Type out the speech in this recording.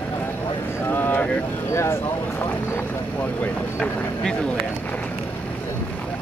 Yeah. Wait. Piece of the land.